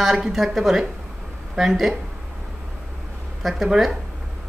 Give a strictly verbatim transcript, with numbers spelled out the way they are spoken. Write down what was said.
আর কি থাকতে পারে প্যান্টে? থাকতে পারে।